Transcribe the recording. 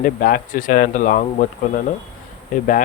Back చూసారంటే long పట్టుకున్నాను. ఈ బ్యాక్.